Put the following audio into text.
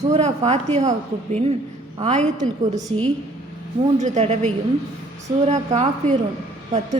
சூரா ஃபாத்திஹாவுக்கு பின் ஆயத்துல் குர்சி 3 தடவையும், சூரா காஃபிரூன் 10.